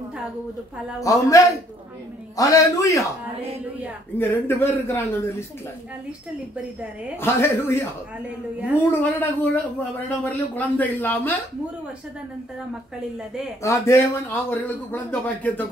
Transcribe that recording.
ಉಂಟಾಗುವುದು, ಫಲ. ஆமென். ஹல்லேலூயா. ஹல்லேலூயா. இங்க ரெண்டு பேர் இருக்கிறாங்க அந்த லிஸ்ட்ல. ಆ ಲಿಸ್ಟ್ ಅಲ್ಲಿ ಇಬ್ಬರಿದ್ದಾರೆ. ஹல்லேலூயா. ஹல்லேலூயா. 3 வருடம் வரலும் குழந்தை இல்லாம 3 ವರ್ಷದ ನಂತರ ಮಕ್ಕಳಿಲ್ಲದೆ தேவன் அவர்களுக்கு குழந்தை பாக்கியத்தை.